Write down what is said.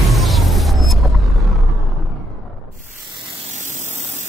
(no speech)